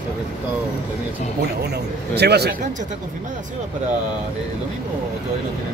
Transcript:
El resultado termina siendo 1-1. Seba, ¿La cancha está confirmada, Seba, para el domingo o todavía no tienen?